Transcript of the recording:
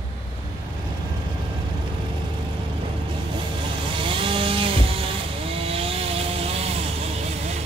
(no speech)